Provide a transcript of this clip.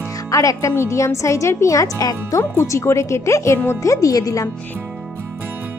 আর একটা মিডিয়াম সাইজের পেঁয়াজ একদম কুচি করে কেটে এর মধ্যে দিয়ে দিলাম।